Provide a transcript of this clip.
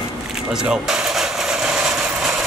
Let's go.